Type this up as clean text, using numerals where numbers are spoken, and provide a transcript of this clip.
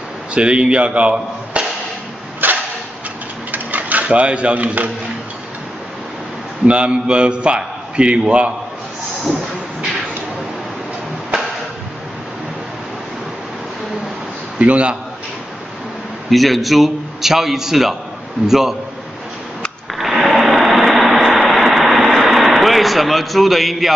谁的音调高啊？可爱小女生，Number 5，霹雳5号。你讲啥？你选猪，敲一次的，你说。为什么猪的音调？